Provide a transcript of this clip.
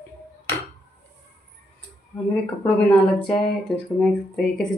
और मेरे कपड़ों में ना लग जाए तो इसको मैं इस तरीके से।